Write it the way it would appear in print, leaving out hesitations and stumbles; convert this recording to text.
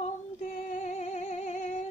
Te.